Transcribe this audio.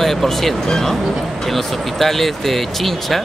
9%, ¿no? En los hospitales de Chincha,